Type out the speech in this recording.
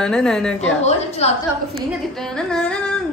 ना ना क्या? ओहो, जब चलाते हो आपको फीलिंग आती है ना ना ना।